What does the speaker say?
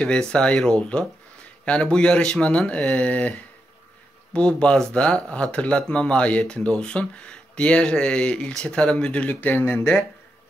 Vesaire oldu. Yani bu yarışmanın bu bazda hatırlatma mahiyetinde olsun. Diğer ilçe tarım müdürlüklerinin de.